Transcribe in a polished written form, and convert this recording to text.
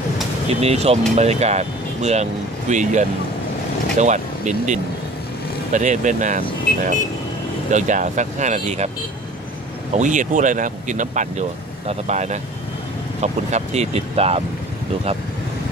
คลิปนี้ชมบรรยากาศเมืองกุยเยิน จังหวัดบินดิน ประเทศเวียดนามนะครับ ยาวๆสัก 5 นาทีครับ ผมขี้เกียจพูดอะไรนะ ผมกินน้ำปั่นอยู่ตามสบายนะ ขอบคุณครับที่ติดตามดูครับ